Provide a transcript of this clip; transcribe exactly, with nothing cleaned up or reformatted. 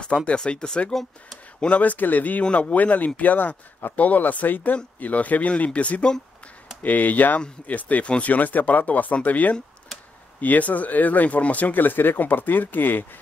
Bastante aceite seco. Una vez que le di una buena limpiada a todo el aceite y lo dejé bien limpiecito, eh, ya este, funcionó este aparato bastante bien. Y esa es la información que les quería compartir, que.